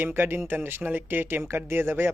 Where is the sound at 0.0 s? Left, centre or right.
Right.